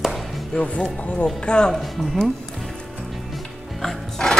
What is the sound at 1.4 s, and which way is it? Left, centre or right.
Speech, left.